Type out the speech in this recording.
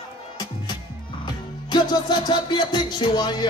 You just a chat be a thing she want hear.